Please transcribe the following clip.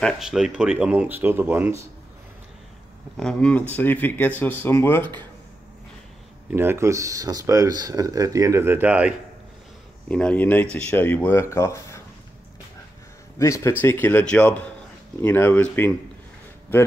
Actually put it amongst other ones and see if it gets us some work. You know, because I suppose at the end of the day, you know, you need to show your work off. This particular job, you know, has been very